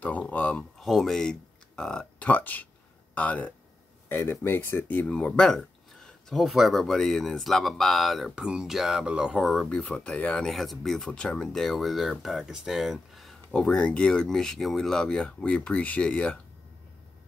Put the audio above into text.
The homemade touch on it, and it makes it even more better. So hopefully everybody in Islamabad or Punjab or Lahore or beautiful Tayani has a beautiful, charming day over there in Pakistan. Over here in Gaylord, Michigan, we love you. We appreciate you.